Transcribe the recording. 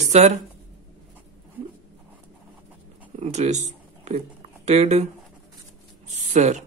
Sir, respected sir.